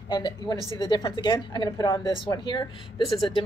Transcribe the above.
And you want to see the difference again? I'm going to put on this one here. This is a